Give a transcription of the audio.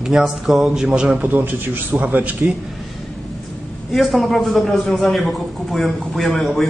Gniazdko, gdzie możemy podłączyć już słuchaweczki. I jest to naprawdę dobre rozwiązanie, bo kupujemy obojętnie.